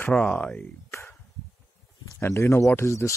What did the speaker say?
Tribe. And do you know what is this